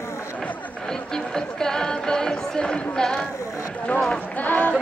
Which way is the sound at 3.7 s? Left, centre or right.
Left.